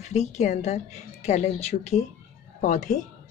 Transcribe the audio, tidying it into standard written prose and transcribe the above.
Free के अंदर कैलंचू के पौधे।